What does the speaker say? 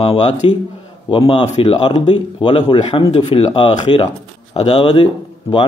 வாத்தி வமா fill அர்தி வலஹுல் ஹம்து fill ஆஹிரா. அதாவது